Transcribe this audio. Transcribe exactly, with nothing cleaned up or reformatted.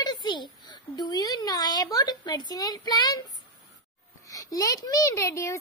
See, do you know about medicinal plants? Let me introduce.